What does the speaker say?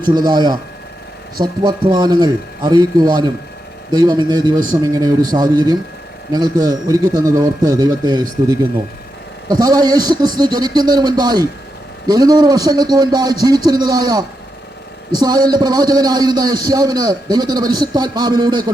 ുള്ളതായ സത്വർത്തമാനങ്ങൾ അറിയിക്കുവാനും ദൈവം ഇന്നേ ദിവസം ഇങ്ങനെ ഒരു സാഹചര്യം ഞങ്ങൾക്ക് ഒരുക്കി തന്നതോർത്ത് ദൈവത്തെ സ്തുതിക്കുന്നു. കർത്താവായ യേശു ക്രിസ്തു ജനിക്കുന്നതിന് മുൻപായി 700 വർഷങ്ങൾക്ക് മുൻപായി ജീവിച്ചിരുന്നതായ ഇസ്രായേലിന്റെ പ്രവാചകനായിരുന്ന യെശയ്യാവിന് ദൈവത്തിന്റെ പരിശുദ്ധാത്മാവിലൂടെ.